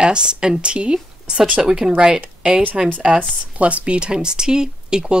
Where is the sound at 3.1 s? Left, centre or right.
Right.